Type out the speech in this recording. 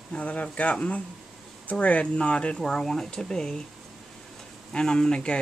Now that I've got my thread knotted where I want it to be, and I'm going to go